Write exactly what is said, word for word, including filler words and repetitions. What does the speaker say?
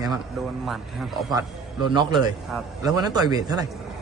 ไงบ้าง โดนหมัดครับ ออกปัดโดนน็อกเลย ครับ แล้ววันนั้นต่อยเวทเท่าไหร่